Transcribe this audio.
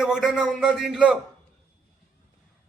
ఒకటన్నా ఉందా దీంట్లో?